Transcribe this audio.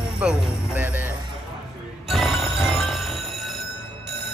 Boom, baby.